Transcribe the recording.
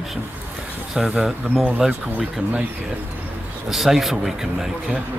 So the more local we can make it, the safer we can make it.